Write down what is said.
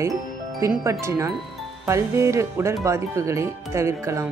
பின்பற்றினால் பல்வேறு உடல் பாதிப்புகளை தவிர்க்கலாம்.